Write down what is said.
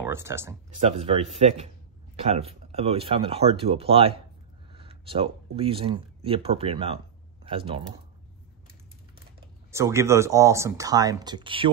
Worth testing. Stuff is very thick. Kind of, I've always found it hard to apply. So we'll be using the appropriate amount as normal. So we'll give those all some time to cure.